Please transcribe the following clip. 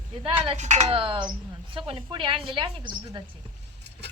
ते दादाची सकोनी पुडी आणलेली आहे इकडे दुधाची.